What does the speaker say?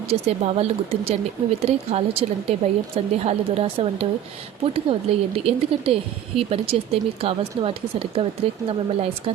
చేసే భావాలను గుర్తించండి. మీ వ్యతిరేక ఆలోచనలు అంటే భయం, సందేహాలు, దురాశ వంటివి పూర్తిగా వదిలేయండి. ఎందుకంటే ఈ పని చేస్తే మీకు కావాల్సిన వాటికి సరిగ్గా వ్యతిరేకంగా మిమ్మల్ని అయస్కాంతం.